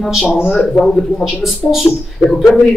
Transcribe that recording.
Wytłumaczony sposób, jako pewnej